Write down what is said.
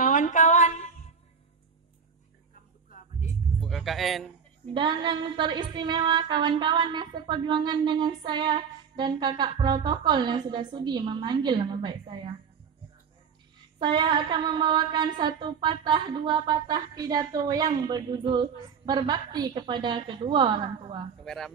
Kawan-kawan KKN. Dan yang teristimewa kawan-kawan yang seperjuangan dengan saya dan kakak protokol yang sudah sudi memanggil nama baik saya. Saya akan membawakan satu patah dua patah pidato yang berjudul Berbakti kepada Kedua Orang Tua.